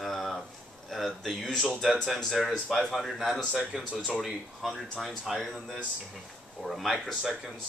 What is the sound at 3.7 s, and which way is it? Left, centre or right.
Speech, centre.